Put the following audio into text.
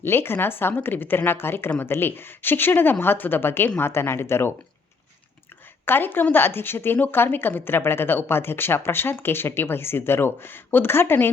ಲೇಖನ ಸಾಮಗ್ರಿ ವಿತರಣಾ ಕಾರ್ಯಕ್ರಮದಲ್ಲಿ ಶಿಕ್ಷಣದ ಮಹತ್ವದ ಬಗ್ಗೆ ಮಾತನಾಡಿದರು. ಕಾರ್ಯಕ್ರಮದ ಅಧ್ಯಕ್ಷತೆಯನ್ನು ಕಾರ್ಮಿಕ ಮಿತ್ರ ಬಳಗದ ಉಪಾಧ್ಯಕ್ಷ ಪ್ರಶಾಂತ್ ಕೆ ಶೆಟ್ಟಿ ವಹಿಸಿದ್ದರು. ಉದ್ಘಾಟನೆಯನ್ನು.